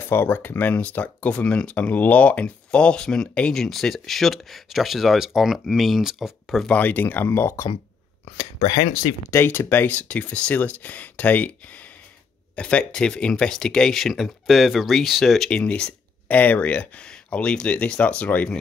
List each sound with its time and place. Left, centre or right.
0.1 s speech: left
1.3 s speech: left
3.5 s speech: centre
6.7 s speech: left
9.3 s speech: left
12.5 s speech: left; by 15.5 s centre
15.5 s speech: left